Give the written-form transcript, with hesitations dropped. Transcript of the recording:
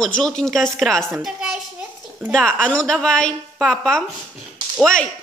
Вот желтенькая с красным. Такая светленькая. Да, а ну давай, папа. Ой!